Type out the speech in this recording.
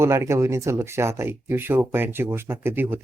लाडक्या बहिणीचं लक्ष आता 2100 रुपयांची घोषणा कधी होते?